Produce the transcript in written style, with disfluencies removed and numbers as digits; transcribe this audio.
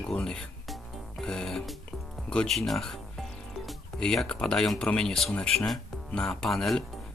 Poszczególnych godzinach, jak padają promienie słoneczne na panel.